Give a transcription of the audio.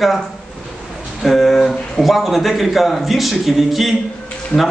Увагу на декілька віршиків, які нам.